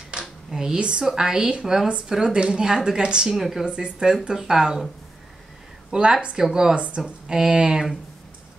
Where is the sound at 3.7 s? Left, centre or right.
Centre.